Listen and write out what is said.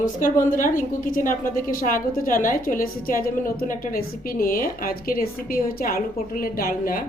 নমস্কার বন্ধুরা, রিঙ্কু কিচেনে আপনাদেরকে স্বাগত জানাই। চলে এসেছি আজ আমি নতুন একটা রেসিপি নিয়ে। আজকের রেসিপি হচ্ছে আলু পটলের ডালনা।